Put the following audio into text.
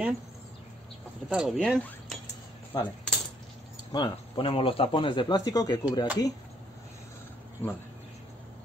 Bien, apretado bien. Vale. Bueno, ponemos los tapones de plástico que cubre aquí. Vale.